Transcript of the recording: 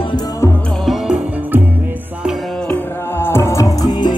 Wis arep rabi.